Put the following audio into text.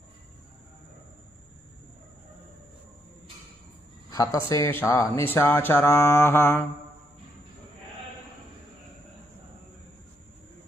హతశేషా నిశాచరాః.